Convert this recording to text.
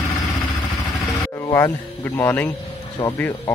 Everyone, good morning. So अभी।